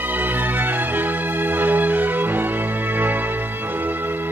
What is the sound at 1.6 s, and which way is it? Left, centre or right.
Music, right.